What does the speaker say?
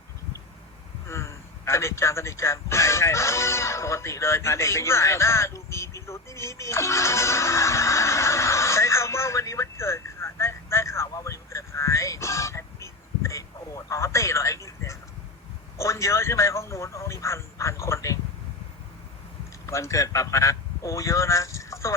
สนิทกันสนิทกัน ใช่ใช่ ปกติเลยพี่ พาเด็กไป ติ๊ง กินข้าว สายหน้าดูมีพิรุธไม่มีมี ใช้คำว่าวันนี้วันเกิดค่ะได้ข่าวว่าวันนี้วันเกิดใครแอดมินเตะโหดอ๋อเตะเหรอแอดมินเตะคนเยอะใช่ไหมห้องนู้นห้องนี้พันคนเอง วันเกิดป้าป๊า โอ้เยอะนะสวัส